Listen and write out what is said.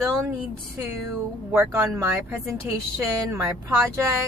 Still need to work on my presentation, my project.